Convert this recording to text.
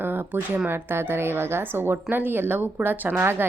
ಪೂಜೆ ಮಾಡ್ತಾ ಇದ್ದಾರೆ ಇವಾಗ. ಸೊ ಒಟ್ಟಿನಲ್ಲಿ ಎಲ್ಲವೂ ಕೂಡ ಚೆನ್ನಾಗಾಯಿತು.